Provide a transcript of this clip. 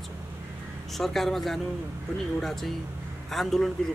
सरकारमा जानु पनि एउटा चाहिँ आन्दोलनको।